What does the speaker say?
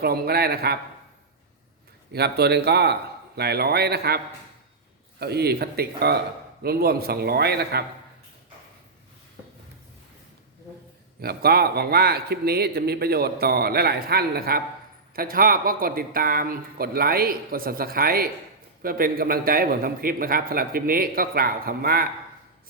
กลมก็ได้นะครับ นี่ครับตัวหนึ่งก็หลายร้อยนะครับ เก้าอี้พลาสติกก็รวมๆ200นะครับ ครับก็หวังว่าคลิปนี้จะมีประโยชน์ต่อหลายๆท่านนะครับ ถ้าชอบก็กดติดตามกดไลค์กด Subscribe เพื่อเป็นกำลังใจให้ผมทำคลิปนะครับสำหรับคลิปนี้ก็กล่าวคำว่า